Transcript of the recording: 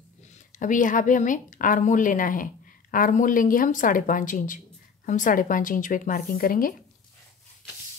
अभी यहाँ पे हमें आर्महोल लेना है। आर्महोल लेंगे हम 5.5 इंच। हम 5.5 इंच पे एक मार्किंग करेंगे।